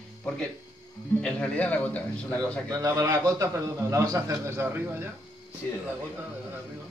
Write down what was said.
Porque en realidad la gota es una cosa que... La gota, perdona, ¿la vas a hacer desde arriba ya? Sí, desde la gota desde arriba.